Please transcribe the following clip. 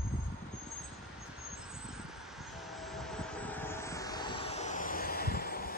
(no speech)